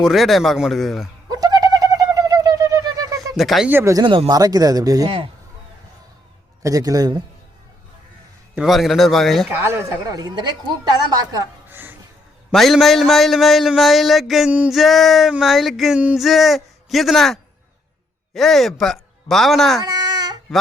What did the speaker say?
ஒரே டைம் பார்க்க மாட்டேங்குது. இந்த கையை எப்படி வச்சுன்னா இந்த மறைக்குது. அது எப்படி வை? கையை கீழே எப்படி? இப்போ பாருங்க, ரெண்டு பேரும் பாருங்க. கால் வச்சா கூட வலிக்குது. இந்த பிள்ளை கூப்பிட்டாதான் பார்க்கும். மயில் மயில் மயில் மயில் மயில குஞ்சு மயில் குஞ்சு. கீர்த்தனா, ஏய் பாவனா.